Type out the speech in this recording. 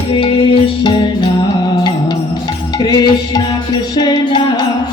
Krishna Krishna Krishna.